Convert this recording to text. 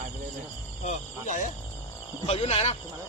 เออผู้ใหญ่ เขาอยู่ไหนนะ